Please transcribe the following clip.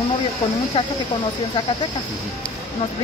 Con un muchacho que conoció en Zacatecas. Nos